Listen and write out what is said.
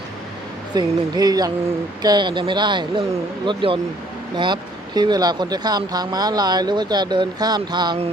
สิ่งหนึ่งที่ยังแก้กันยังไม่ได้เรื่องรถยนต์นะครับ ที่เวลาคนจะข้ามทางม้าลาย หรือว่าจะเดินข้ามทาง